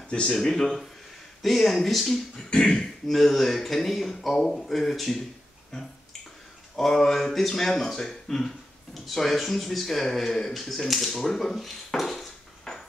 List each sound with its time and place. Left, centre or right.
0.1 s speech: left
0.4 s beatboxing: centre
1.4 s speech: centre
2.3 s beatboxing: centre
3.1 s speech: centre
6.8 s speech: centre
12.7 s a sound: centre